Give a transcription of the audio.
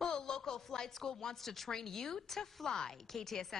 Well, a local flight school wants to train you to fly. KTSM.